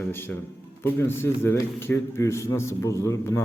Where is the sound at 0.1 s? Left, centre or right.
Centre.